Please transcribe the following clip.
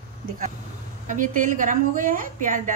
दिखा। अब ये तेल गरम हो गया है, प्याज डाल।